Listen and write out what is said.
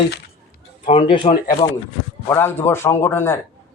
Foundation এবং বরাক যুব সংগঠনের।